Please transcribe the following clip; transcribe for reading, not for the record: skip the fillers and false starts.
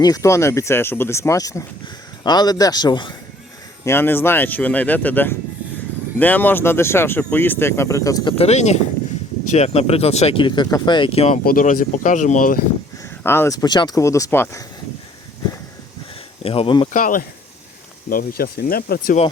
Ніхто не обіцяє, що буде смачно, але дешево. Я не знаю, чи ви знайдете, де можна дешевше поїсти, як, наприклад, в Катерині, чи як, наприклад, ще кілька кафе, які вам по дорозі покажемо, але спочатку водоспад. Його вимикали, довгий час він не працював.